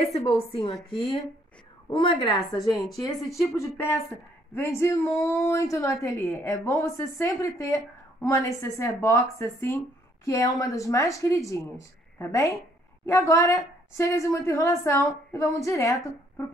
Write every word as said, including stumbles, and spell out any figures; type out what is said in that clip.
Esse bolsinho aqui, uma graça, gente. Esse tipo de peça vende muito no ateliê. É bom você sempre ter uma necessaire box assim, que é uma das mais queridinhas, tá bem? E agora, chega de muita enrolação e vamos direto pro